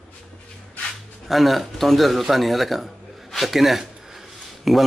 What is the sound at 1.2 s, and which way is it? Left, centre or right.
A man's voice, centre.